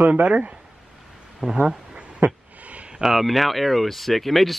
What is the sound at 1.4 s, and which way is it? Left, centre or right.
Speech, centre.